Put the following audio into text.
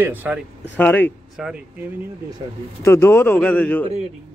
सारे। सारे। सारे एवं नहीं दे सकते। तो दो तो हो गए जो।